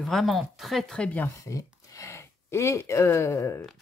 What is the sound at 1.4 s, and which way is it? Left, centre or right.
Speech, left.